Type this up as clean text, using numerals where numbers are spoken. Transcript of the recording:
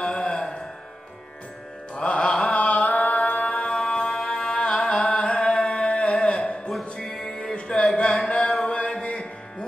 Uchchishta Ganapathi.